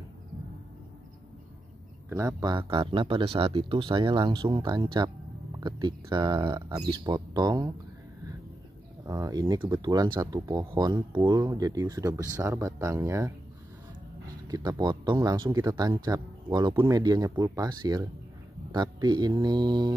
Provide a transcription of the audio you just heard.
Kenapa? Karena pada saat itu saya langsung tancap ketika habis potong. Ini kebetulan satu pohon full, jadi sudah besar batangnya. Kita potong langsung kita tancap. Walaupun medianya full pasir, tapi ini